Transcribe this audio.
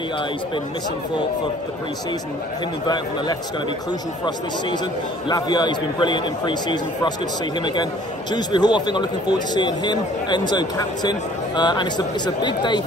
He's been missing for the pre-season. Him inverting from the left is going to be crucial for us this season. Lavia, he's been brilliant in pre-season for us. Good to see him again. Dewsbury Hall, I think I'm looking forward to seeing him. Enzo captain. And it's a big day.